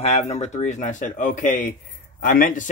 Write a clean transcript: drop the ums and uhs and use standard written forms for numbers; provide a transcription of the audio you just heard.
Have number 3s, and I said, okay, I meant to say.